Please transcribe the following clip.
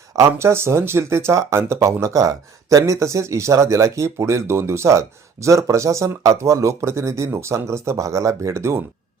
आमच्या सहनशीलतेचा अंत पाहू नका. त्यांनी तसेच इशारा दिला की पुढील 2 दिवसात जर प्रशासन अथवा लोकप्रतिनिधी नुकसानग्रस्त भागाला भेट देऊन.